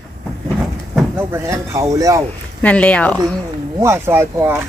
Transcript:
เราก็แห้งเผาแล้ว นั่นแล้ว เราดึงหัวซอยพอ